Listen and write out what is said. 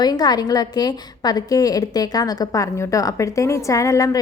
കാര്യങ്ങളൊക്കെ പതുക്കെ എടുത്തേക്കാന്നൊക്കെ പറഞ്ഞു കേട്ടോ. അപ്പോഴത്തേന് ഇച്ചായനെല്ലാം.